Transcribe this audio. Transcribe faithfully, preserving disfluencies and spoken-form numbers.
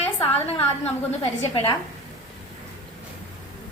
സാധനങ്ങൾ ആദ്യം നമുക്കൊന്ന് പരിചയപ്പെടാം.